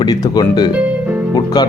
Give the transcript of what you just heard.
பிடித்து கொண்டு உட்கார்.